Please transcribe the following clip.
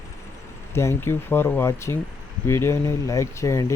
Thank you for watching. వీడియోని like చేయండి.